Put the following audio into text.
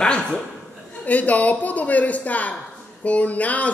Pranzo? E dopo dovè restar col naso.